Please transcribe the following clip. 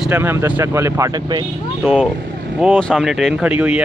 इस टाइम हम 10 चक वाले फाटक पे, तो वो सामने ट्रेन खड़ी हुई है।